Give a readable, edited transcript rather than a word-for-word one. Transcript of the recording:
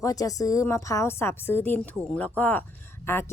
ก็จะซื้อมะพร้าวสับซื้อดินถุงแล้วก็